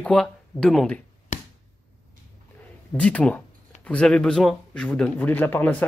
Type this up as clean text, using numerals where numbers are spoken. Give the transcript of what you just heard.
Quoi? Demandez. Dites-moi. Vous avez besoin, je vous donne. Vous voulez de la parnassa?